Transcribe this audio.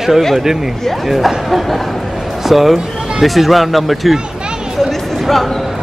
Over, didn't he? Yeah. So this is round number 2. So this is round.